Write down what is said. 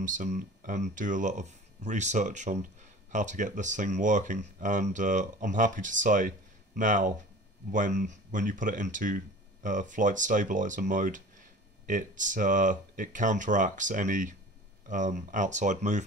And do a lot of research on how to get this thing working, and I'm happy to say now when you put it into flight stabilizer mode, it counteracts any outside movement.